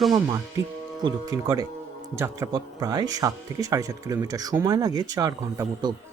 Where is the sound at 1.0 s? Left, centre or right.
Centre.